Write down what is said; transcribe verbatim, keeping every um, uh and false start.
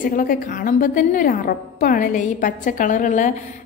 പച്ചകളൊക്കെ കാണുമ്പോൾ തന്നെ ഒരു അറപ്പാണല്ലേ ഈ പച്ച കളറുള്ള.